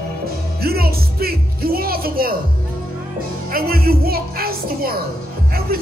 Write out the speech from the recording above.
You don't speak, you are the word. And when you walk as the word, everything.